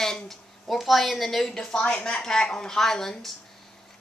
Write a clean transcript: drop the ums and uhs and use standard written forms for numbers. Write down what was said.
And we're playing the new Defiant map pack on Highlands.